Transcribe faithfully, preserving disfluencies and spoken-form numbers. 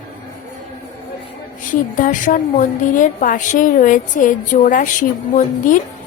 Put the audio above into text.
সিদ্ধাসন মন্দিরের পাশেই রয়েছে জোড়া শিব মন্দির।